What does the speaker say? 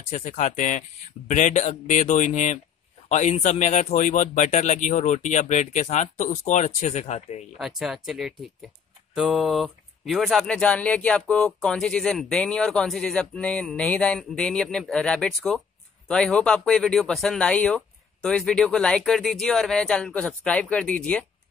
अच्छे से खाते हैं। ब्रेड दे दो इन्हें, और इन सब में अगर थोड़ी बहुत बटर लगी हो रोटी या ब्रेड के साथ तो उसको और अच्छे से खाते हैं ये। अच्छा चलिए ठीक है। तो व्यूअर्स, आपने जान लिया कि आपको कौन सी चीज़ें देनी और कौन सी चीज़ें अपने नहीं देनी अपने रैबिट्स को। तो I hope आपको ये वीडियो पसंद आई हो। तो इस वीडियो को लाइक कर दीजिए और मेरे चैनल को सब्सक्राइब कर दीजिए।